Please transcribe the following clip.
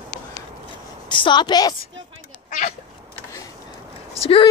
Stop it! Screw.